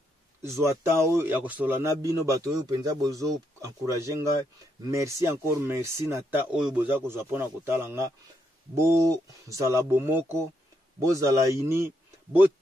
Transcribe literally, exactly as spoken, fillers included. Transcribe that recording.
Zwa temps oyo ya kosola na bino bato oyo mpenza bozo encourager ngai. Merci encore, merci na temps oyo boza kozwa mpona kotala nga. Bozala bomoko, bozala uni.